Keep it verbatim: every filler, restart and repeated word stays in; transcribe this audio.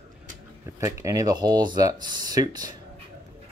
You pick any of the holes that suit.